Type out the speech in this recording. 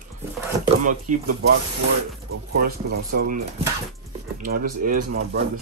I'm gonna keep the box for it, of course, because I'm selling it. Now, this is my brother's.